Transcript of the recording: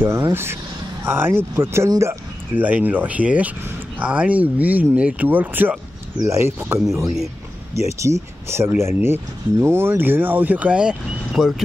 आणि प्रचंड line losses आणि वीज नेटवर्कचं लाईफ कमी होणे याची सगळ्यांनी नोंद घेणं आवश्यक आहे.